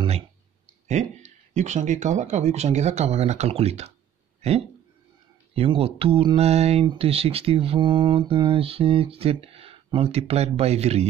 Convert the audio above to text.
9. E? Iko sa qai cakava, iko sa qai cakava vei na calculator. E? Io qo 2 9 2 64 6 multiplied by 3.